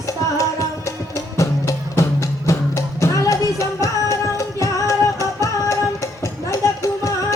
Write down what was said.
વિસ્તારમ નલદિ સંભારમ Pyaar અપારમ Nandkumar.